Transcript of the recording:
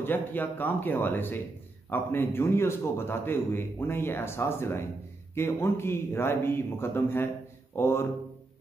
Project या काम के हवाले से अपने जूनियर्स को बताते हुए उन्हें यह एहसास दिलाएं कि उनकी राय भी मुकदम है और।